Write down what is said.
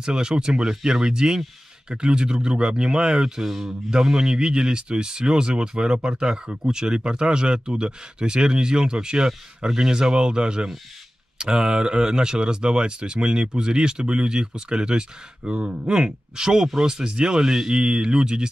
Целое шоу, тем более в первый день, как люди друг друга обнимают, давно не виделись, то есть слезы вот в аэропортах, куча репортажей оттуда. То есть Air New Zealand вообще организовал даже, начал раздавать, то есть мыльные пузыри, чтобы люди их пускали. То есть, ну, шоу просто сделали, и люди действительно.